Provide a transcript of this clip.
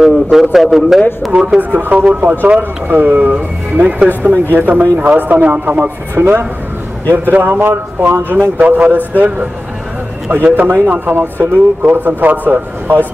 Գործադուլներ, որպես գլխավոր պատճառ մենք տեսնում ենք ԵՏՄ-ին Հայաստանի անդամակցությունը եւ դրա համար պահանջում ենք դադարեցնել ԵՏՄ-ին անդամակցելու գործընթացը այս։